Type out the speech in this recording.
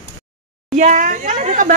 Ya, kan ada.